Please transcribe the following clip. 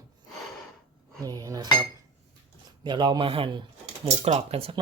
นี่นะครับ เดี๋ยวเรามาหั่นหมูกรอบกันสักหน่อย